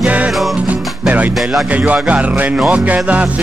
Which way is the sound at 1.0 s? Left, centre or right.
Right.